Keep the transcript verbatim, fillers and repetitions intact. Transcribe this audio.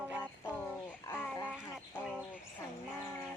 วะโต อะระหะโต สัมมา